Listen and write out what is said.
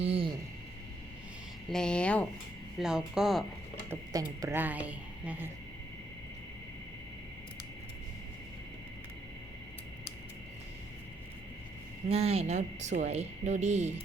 แล้วเราก็ตกแต่งปลายนะคะ ง่ายแล้วสวยดูดี